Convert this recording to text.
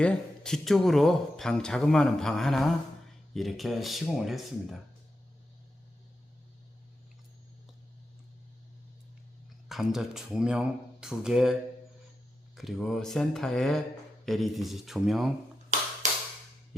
뒤쪽으로 방 자그마한 방 하나 이렇게 시공을 했습니다. 간접 조명 2개, 그리고 센터에 LED 조명.